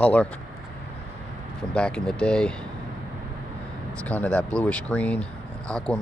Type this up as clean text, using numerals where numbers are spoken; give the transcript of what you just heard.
Color from back in the day. It's kind of that bluish green, aqua.